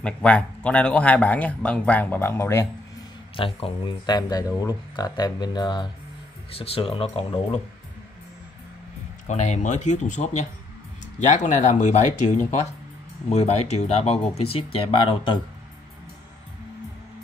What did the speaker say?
Mặt vàng. Con này nó có hai bản nhé, bản vàng và bản màu đen. Đây còn nguyên tem đầy đủ luôn, cả tem bên xuất xưởng nó còn đủ luôn. Con này mới thiếu thùng xốp nhé. Giá con này là 17 triệu nha các bác. 17 triệu đã bao gồm phí ship, chạy 3 đầu từ.